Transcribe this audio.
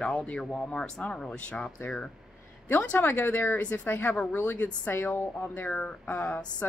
Aldi or Walmart, so I don't really shop there. The only time I go there is if they have a really good sale on their